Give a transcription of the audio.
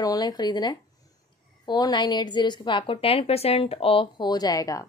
Online ख़रीदना है 4980, इसके ऊपर आपको 10% ऑफ हो जाएगा।